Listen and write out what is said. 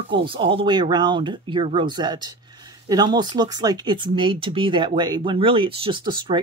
Circles all the way around your rosette. It almost looks like it's made to be that way, when really it's just a straight.